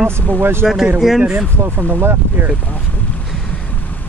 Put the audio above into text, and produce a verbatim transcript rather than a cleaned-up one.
Possible wedge Let the tornado. We've got inflow from the left here.